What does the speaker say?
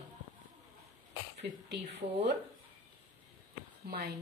54 minus.